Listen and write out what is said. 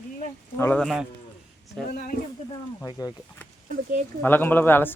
அவ்வளோதானே? சரி, okay okay. வழக்கம் போல் போய் அலசி.